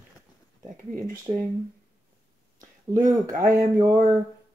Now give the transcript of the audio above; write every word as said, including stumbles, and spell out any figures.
That could be interesting. Luke, I am your